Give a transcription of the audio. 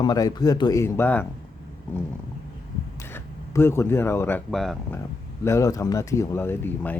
ำอะไรเพื่อตัวเองบ้าง เพื่อคนที่เรารักบ้างนะครับ แล้วเราทำหน้าที่ของเราได้ดีไหม